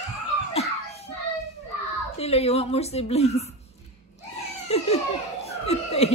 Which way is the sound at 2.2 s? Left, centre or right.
Centre.